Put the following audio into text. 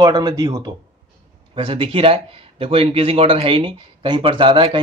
Order में दी हो तो। वैसे दिख ही रहा है, देखो इंक्रीजिंग ऑर्डर है ही नहीं, कहीं पर ज्यादा है कहीं।